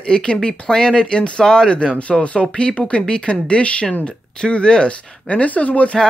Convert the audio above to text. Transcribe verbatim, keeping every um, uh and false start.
It can be planted inside of them. So, so people can be conditioned to this. And this is what's happening.